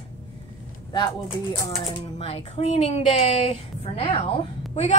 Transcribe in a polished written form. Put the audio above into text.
That will be on my cleaning day. For now, we got